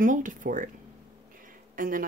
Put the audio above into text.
Mold for it. And then